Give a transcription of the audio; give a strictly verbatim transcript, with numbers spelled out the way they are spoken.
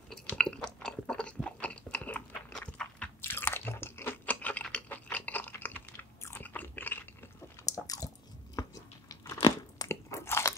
(no speech)